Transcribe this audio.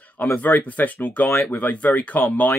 I'm a very professional guy with a very calm mind.